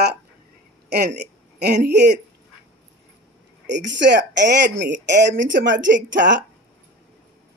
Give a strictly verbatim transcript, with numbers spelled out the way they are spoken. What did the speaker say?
And and hit accept, add me, add me to my TikTok.